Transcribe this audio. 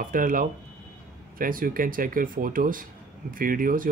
After allow, friends, you can check your photos, videos.